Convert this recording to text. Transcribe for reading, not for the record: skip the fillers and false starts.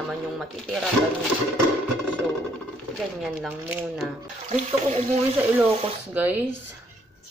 Naman yung matitira, ganun. So, ganyan lang muna. Gusto kong umuwi sa Ilocos, guys.